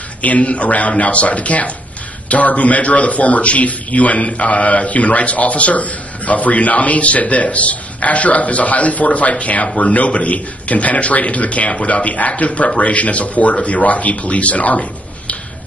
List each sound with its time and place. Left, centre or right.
0.2 s a man's voice: left